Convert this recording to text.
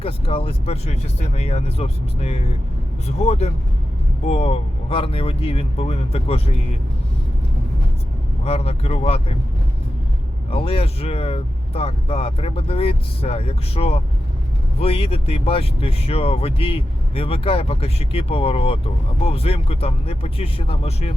Приказка, але з першої частини я не зовсім з нею згоден, бо гарний водій, він повинен також і гарно керувати. Але ж так, да, треба дивитися, якщо ви їдете і бачите, що водій не вмикає показчики повороту, або взимку там не почищена машина.